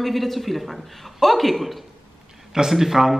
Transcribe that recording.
Haben wir wieder zu viele Fragen. Okay, gut. Das sind die Fragen.